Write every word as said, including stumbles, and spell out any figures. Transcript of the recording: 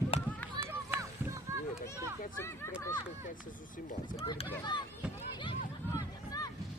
Ні, так штовхатися тут треба штовхатися з усіма, це боротьба.